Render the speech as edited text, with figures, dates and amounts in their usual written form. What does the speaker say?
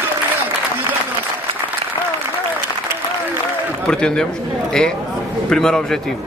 O que pretendemos é, primeiro objetivo,